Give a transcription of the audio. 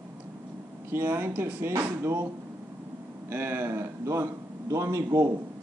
Que é a interface do AmiGO.